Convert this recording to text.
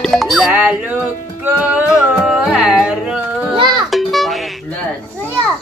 Lalu ku harus. Ya. 14.